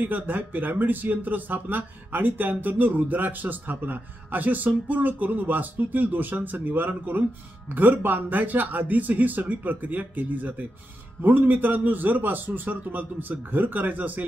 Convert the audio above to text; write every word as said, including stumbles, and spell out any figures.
अध्याय, पिरामिडची यंत्र स्थापना आणि त्यानंतर रुद्राक्ष स्थापना असे संपूर्ण करून वास्तूतील दोषांचं निवारण करून घर बांधायच्या आधीच ही सगळी प्रक्रिया केली जाते. म्हणून मित्रांनो, जर वास्तुनुसार तुम्हाला तुमचं घर करायचं असेल.